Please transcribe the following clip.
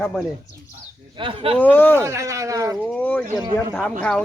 ครับมื้อนี้ โอ้ย โอ้ย เยี่ยมเยียนถามข่าว